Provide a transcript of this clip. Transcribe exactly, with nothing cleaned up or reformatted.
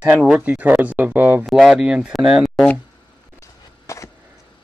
ten rookie cards of uh, Vladdy and Fernando.